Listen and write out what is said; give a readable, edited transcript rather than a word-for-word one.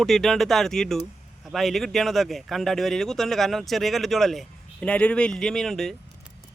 കൂട്ടിയിട്ടാണ്ട് താഴ്ത്തിയിട്ടു. അപ്പോൾ അതിൽ കിട്ടിയാണ് ഇതൊക്കെ. കണ്ടാടി വലയിൽ കുത്തണില്ല, കാരണം ചെറിയ കല്ലുത്തിയോളല്ലേ. പിന്നെ അതിലൊരു വലിയ മീനുണ്ട്.